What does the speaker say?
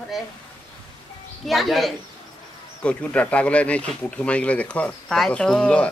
কি আনলে? কচুর ডাটা গুলো এনেছি, পুঁটি মাছগুলো দেখো কত সুন্দর।